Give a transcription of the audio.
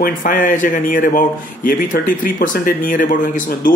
5 आ जाएगा near about, ये भी 33% है नियर अबाउट, क्योंकि इसमें दो।